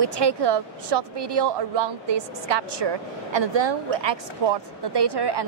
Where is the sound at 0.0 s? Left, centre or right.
Right.